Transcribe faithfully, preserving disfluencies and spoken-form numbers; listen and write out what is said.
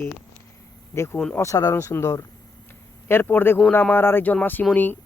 দেখুন অসাধারণ সুন্দর। এরপর দেখুন আমার আরেকজন মাসিমণি।